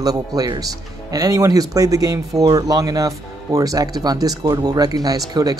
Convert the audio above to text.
Level players. And anyone who's played the game for long enough or is active on Discord will recognize Codex